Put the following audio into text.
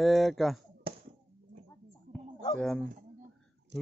Mek a. Tian.